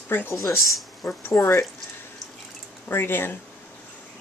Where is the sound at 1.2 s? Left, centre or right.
Left.